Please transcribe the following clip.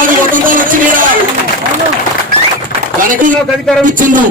స్వతంత్రాలు వచ్చింది. కనుక నాకు అధికారం ఇచ్చిండ్రు.